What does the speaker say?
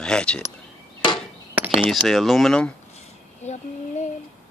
Hatchet. Can you say aluminum? Aluminum.